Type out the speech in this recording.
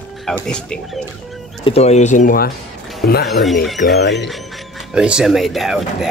Autistic ko. Ito ayusin mo ha. Mao ni Col. Unsa may daot.